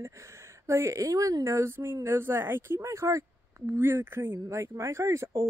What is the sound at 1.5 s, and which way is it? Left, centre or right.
Speech, right.